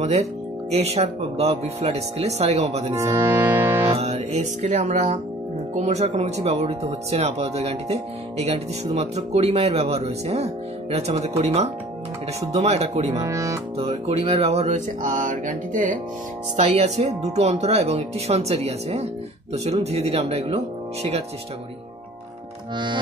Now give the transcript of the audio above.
আমাদের এ শার্প বা B flat স্কেলে সারেগামা পাধানিসা। আর এই স্কেলে আমরা কোমল স্বর কোনো কিছু ব্যবহৃত হচ্ছে না আপাতত এই গানটিতে। এই গানটিতে শুধুমাত্র কড়িমায়ের ব্যবহার রয়েছে। হ্যাঁ, এটা হচ্ছে আমাদের কড়িমা, এটা শুদ্ধ মা, এটা কড়িমা। তো কড়িমায়ের ব্যবহার রয়েছে। আর গানটিতে স্থায়ী আছে, দুটো অন্তরা এবং একটি সঞ্চারী আছে। হ্যাঁ, তো চলুন ধীরে ধীরে আমরা এগুলো শেখার চেষ্টা করি।